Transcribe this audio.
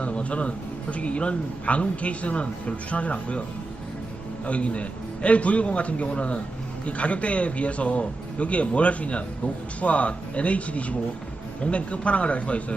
뭐 저는 솔직히 이런 방음 케이스는 별로 추천하진 않고요. 아, 여기네. L910 같은 경우는 이 가격대에 비해서 여기에 뭘 할 수 있냐, 녹투아 NHD15 공랭 끝판왕을 할 수가 있어요.